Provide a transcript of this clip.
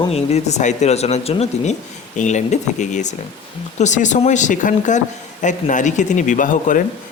ইংরেজিতে সাহিত্য রচনার জন্য তিনি ইংল্যান্ডে থেকে গিয়েছিলেন। তো সে সময় সেখানকার এক নারীকে তিনি বিবাহ করেন।